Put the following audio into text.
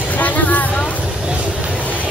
Wala ng araw.